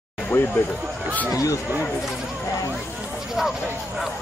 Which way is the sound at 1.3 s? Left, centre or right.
Left.